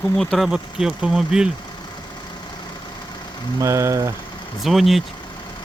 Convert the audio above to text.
Кому треба такий автомобіль, дзвоніть.